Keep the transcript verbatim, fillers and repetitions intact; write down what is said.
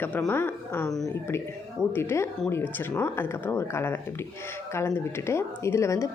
அதுக்கப்புறமா இப்படி ஊற்றிட்டு மூடி வச்சிடணும். அதுக்கப்புறம் ஒரு கலவை இப்படி கலந்து விட்டுட்டு இதில் வந்து.